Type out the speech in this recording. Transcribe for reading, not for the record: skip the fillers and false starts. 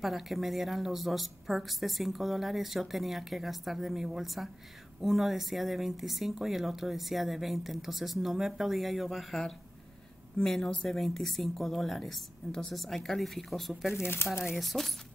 Para que me dieran los dos perks de $5, yo tenía que gastar de mi bolsa. Uno decía de 25 y el otro decía de 20. Entonces no me podía yo bajar menos de $25. Entonces ahí calificó súper bien para esos.